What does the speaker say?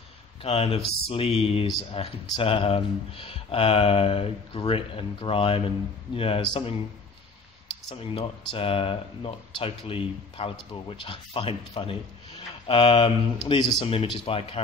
kind of sleaze and grit and grime, and you know, something not totally palatable, which I find funny. These are some images by